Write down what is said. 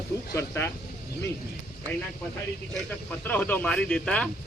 તું કરતા નહીં. કઈ ના પછાડીથી કઈ તક પત્ર હતો મારી દેતા.